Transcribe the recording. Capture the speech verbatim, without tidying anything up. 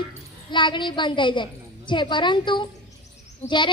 લાગણી બંધાઈ જાય છે, પરંતુ જ્યારે.